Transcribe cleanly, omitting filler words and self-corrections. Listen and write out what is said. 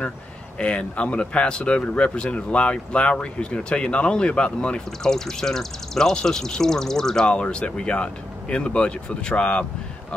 And I'm going to pass it over to Representative Lowery, who's going to tell you not only about the money for the Culture Center, but also some sewer and water dollars that we got in the budget for the tribe.